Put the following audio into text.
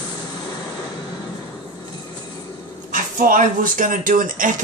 I thought I was going to do an epic.